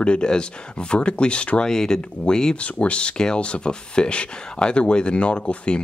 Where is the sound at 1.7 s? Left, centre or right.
Centre.